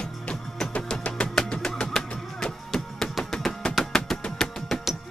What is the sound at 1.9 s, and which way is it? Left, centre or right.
Music, centre.